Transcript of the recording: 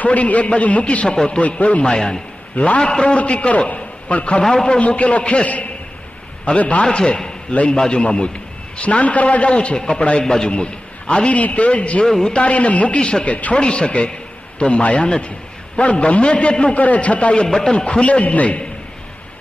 છોડીને એક બાજુ મૂકી શકો તોય કોઈ માયા નહીં. લાખ પ્રવૃત્તિ કરો પણ ખભા ઉપર મૂકેલો ખેસ હવે ભાર છે, લઈને બાજુમાં મૂકી. સ્નાન કરવા જવું છે, કપડા એક બાજુ મૂકી. આવી રીતે જે ઉતારીને મૂકી શકે, છોડી શકે તો માયા નથી. પણ ગમે તેટલું કરે છતાં એ બટન ખુલે જ નહીં.